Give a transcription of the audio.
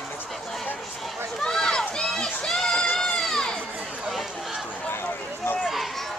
Next got one. They got two mooses on that side. And once you stream down, there's nothing.